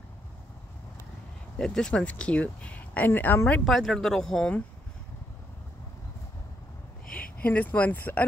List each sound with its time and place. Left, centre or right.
1.6 s speech: centre; by 3.3 s left
3.6 s speech: centre
7.1 s speech: centre